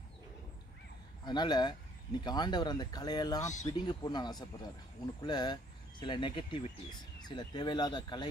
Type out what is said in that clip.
அதனால் இன்னைக்கு ஆண்டவர் அந்த களையெல்லாம் பிடுங்கி போடணும்னு ஆசைப்படுறாரு. உனக்குள்ள சில நெகட்டிவிட்டிஸ், சில தேவையில்லாத.